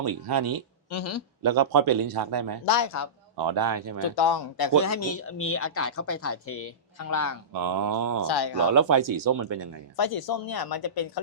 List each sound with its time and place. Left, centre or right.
0.0 s a man's voice: right
0.9 s speech: left
1.4 s a man's voice: right
2.6 s speech: left
3.4 s a man's voice: right
4.1 s speech: left
4.8 s speech: left
7.5 s a man's voice: right
8.3 s speech: left
8.7 s a man's voice: right
10.0 s speech: left